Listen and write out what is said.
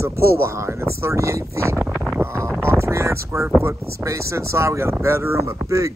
It's a pull behind. It's 38 feet, about 300 square foot space inside. We got a bedroom, a big